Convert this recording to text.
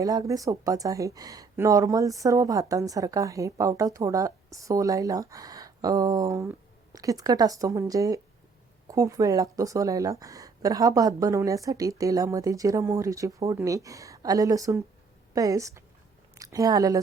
अगदी सोपाच आहे. नॉर्मल सर्व भातांसारखा आहे. पावटा थोडा सोलायला किचकट असतो, म्हणजे खूप वेळ लागतो सोलायला. तर हा भात बनवण्यासाठी तेलामध्ये जिरं मोहरीची फोडणी, आलं लसूण पेस्ट, हे आलं.